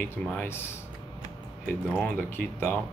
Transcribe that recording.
Mais redondo aqui e tal.